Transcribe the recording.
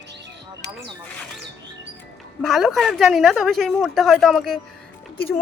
ভালো খারাপ জানি না, তবে সেই মুহূর্তে হয়তো আমাকে কিছু।